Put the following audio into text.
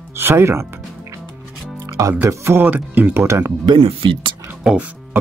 Syrup. The fourth important benefit of